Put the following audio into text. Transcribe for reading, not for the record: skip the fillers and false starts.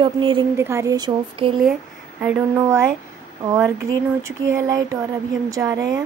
अपनी रिंग दिखा रही है शो ऑफ के लिए, I don't know why. और ग्रीन हो चुकी है लाइट और अभी हम जा रहे हैं।